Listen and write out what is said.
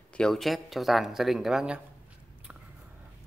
Thiếu chép cho dàn gia đình các bác nhé.